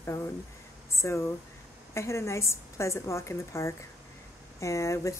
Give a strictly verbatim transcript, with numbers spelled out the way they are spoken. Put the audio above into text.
Phone. So I had a nice, pleasant walk in the park uh, with